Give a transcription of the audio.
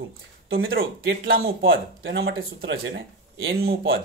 તો મિત્રો, કેટલામું પદ? તો એના માટે સૂત્ર છે ને, એનમું પદ.